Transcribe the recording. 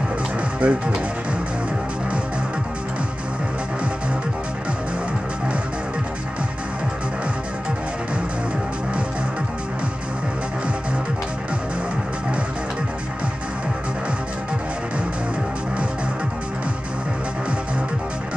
It's a privilege.